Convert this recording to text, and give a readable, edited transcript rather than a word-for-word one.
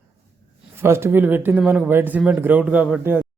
First వీళ్ళు పెట్టింది మనకు white cement grout కాబట్టి.